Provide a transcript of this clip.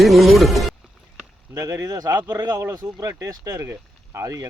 நீ மூடு. இந்த கறி தான் சாப்பிட்றதுக்கு அவ்வளோ சூப்பராக டேஸ்ட்டாக இருக்குது. அது.